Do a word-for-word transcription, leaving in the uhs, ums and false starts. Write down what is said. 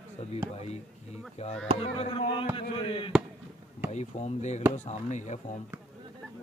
सभी भाई की क्या राय है? भाई फॉर्म देख लो, सामने ही है फॉर्म।